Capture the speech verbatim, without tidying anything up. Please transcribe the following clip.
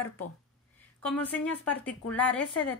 Cuerpo. Como señas particulares se.